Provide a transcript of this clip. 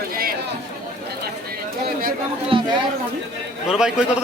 বড় ভাই কই কত?